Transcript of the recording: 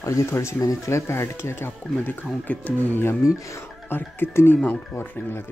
और ये थोड़ी सी मैंने क्लिप ऐड किया कि आपको मैं दिखाऊं कितनी यमी और कितनी माउथ वाटरिंग लग।